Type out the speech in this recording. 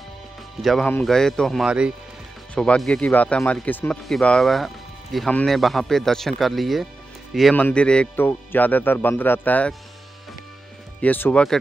जब हम गए तो हमारी सौभाग्य की बात है, हमारी किस्मत की बात है कि हमने वहाँ पे दर्शन कर लिए। ये मंदिर एक तो ज़्यादातर बंद रहता है, ये सुबह के।